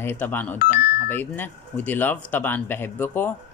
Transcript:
اهي طبعا قدامكم حبايبنا، ودي love طبعا بحبكم.